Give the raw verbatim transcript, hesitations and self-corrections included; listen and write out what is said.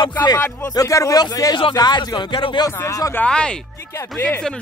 Eu quero ver você jogar, Digão. Eu quero ver você jogar, hein? Que quer ver? Por que você não